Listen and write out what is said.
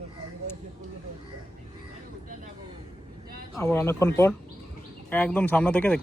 আবার অনেকক্ষণ পর একদম সামনে থেকে।